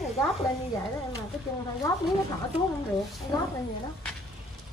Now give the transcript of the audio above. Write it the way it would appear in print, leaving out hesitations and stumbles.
Góp lên như vậy đó em, mà cái chân phải góp, nếu nó thở xuống không được, nó góp lên vậy đó.